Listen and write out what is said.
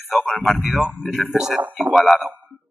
Empezó con el partido, el tercer set igualado.